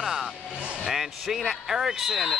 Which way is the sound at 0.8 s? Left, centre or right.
Centre.